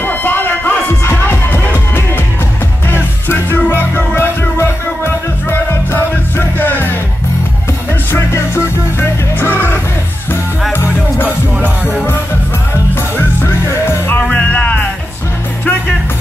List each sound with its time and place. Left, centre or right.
0.0 s music: left
8.1 s music: left
12.9 s music: left
14.3 s music: left